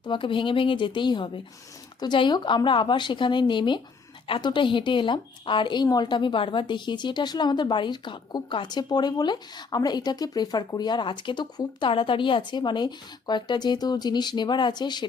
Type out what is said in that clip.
তোমাকে ভেঙে ভেঙে যেতেই হবে। তো যাই হোক, আমরা আবার সেখানে নেমে এতটা হেঁটে এলাম। আর এই মলটা আমি বারবার দেখিয়েছি, এটা আসলে আমাদের বাড়ির খুব কাছে পড়ে বলে আমরা এটাকে প্রেফার করি। আর আজকে তো খুব তাড়াতাড়ি আছে, মানে কয়েকটা যেহেতু জিনিস নেবার আছে।